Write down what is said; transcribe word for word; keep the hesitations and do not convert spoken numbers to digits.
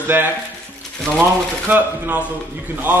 That, and along with the cup, you can also you can also.